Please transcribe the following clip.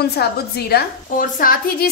साबुत जीरा और साथ ही जी।